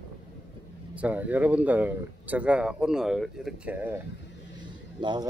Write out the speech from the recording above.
자, 여러분들, 제가 오늘 이렇게 나가.